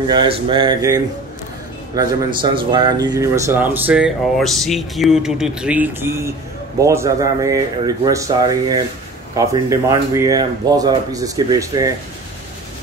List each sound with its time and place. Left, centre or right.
0.1 s speech: centre